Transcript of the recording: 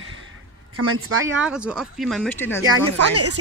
Kann man 2 Jahre so oft wie man möchte in der Saison. Ja, hier vorne ist